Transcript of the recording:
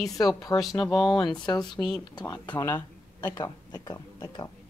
He's so personable and so sweet. Come on, Kona. Let go, let go, let go.